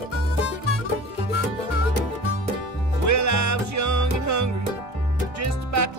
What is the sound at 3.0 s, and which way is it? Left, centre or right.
Music, right.